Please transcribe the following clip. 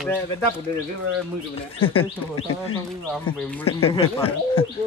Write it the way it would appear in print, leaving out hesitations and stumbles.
Ve da pu de ve mu de ne.